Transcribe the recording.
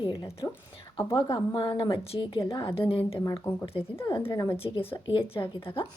ಹೇಳಿದ್ರು. ಅವಾಗ ಅಮ್ಮ ನಮ್ಮ ಅಜ್ಜಿಗೆಲ್ಲ ಅದನ್ನೇ ಅಂತೆ ಮಾಡ್ಕೊಂಡು ಕೊಡ್ತಾಯಿದ್ದಿದ್ದು. ಅಂದರೆ ನಮ್ಮ ಅಜ್ಜಿಗೆ ಏಜ್ ಆಗಿದ್ದಾಗ.